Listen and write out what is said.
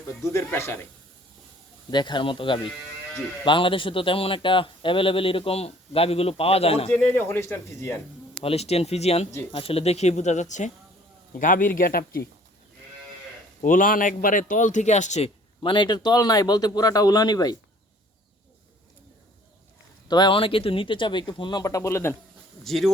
দুধের প্রেসারে। দেখার মতো গাবি। জি। বাংলাদেশে তো তেমন একটা অ্যাভেলেবেল এরকম গাবিগুলো পাওয়া যায় না। Originally Holstein Friesian. Holstein Friesian. জি। আসলে দেখিয়ে বোঝা যাচ্ছে গাবির গেট আপ কি, উলান একবারে তল থেকে আসছে, মানে এটার তল নাই বলতে পুরাটা উলানই ভাই। তো ভাই অনেকেই তো নিতে চাবে, একটু ফোন নাম্বারটা বলে দেন। 0।